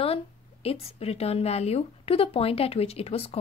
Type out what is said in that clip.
Its return value to the point at which it was called.